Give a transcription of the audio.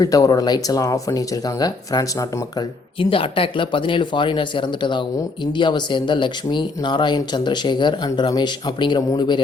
டவரோட lights எல்லாம் of பண்ணி வச்சிருக்காங்க பிரான்ஸ் நாட்டு மக்கள். இந்த அட்டாக்ல 17 ஃபாரினர்ஸ் இறந்துட்டதாகவும் இந்தியாவை சேர்ந்த லக்ஷ்மி, நாராயண் சந்திரசேகர் அண்ட் ரமேஷ் அப்படிங்கிற 3 பேர்.